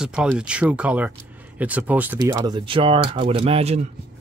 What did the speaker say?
This is probably the true color it's supposed to be out of the jar, I would imagine.